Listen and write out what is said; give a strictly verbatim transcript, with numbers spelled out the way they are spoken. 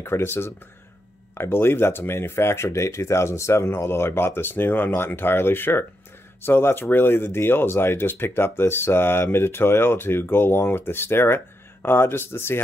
Criticism. I believe that's a manufacturer date, two thousand seven, although I bought this new, I'm not entirely sure. So that's really the deal, is I just picked up this uh, Mitutoyo to go along with the Starrett, uh, just to see